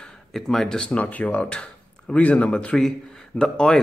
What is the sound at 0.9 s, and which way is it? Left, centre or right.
A man's voice, centre.